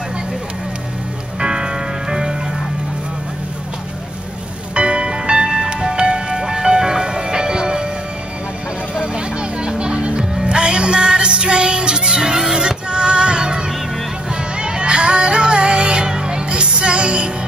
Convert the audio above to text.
I am not a stranger to the dark. Hide away, they say.